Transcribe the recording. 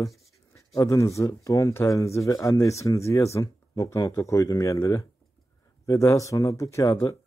Adınızı, doğum tarihinizi ve anne isminizi yazın. Nokta nokta koyduğum yerlere. Ve daha sonra bu kağıdı